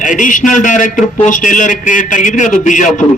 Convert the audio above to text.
Additional director post ಎಲ್ಲರೂ create ಆಗಿದ್ರೆ ಅದು ಬಿಜಾಪುರ.